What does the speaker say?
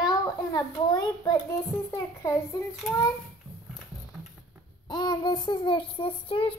And a boy, but this is their cousin's one. And this is their sister's.